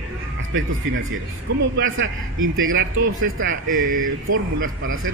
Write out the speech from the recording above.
Aspectos financieros. ¿Cómo vas a integrar todas estas fórmulas para hacer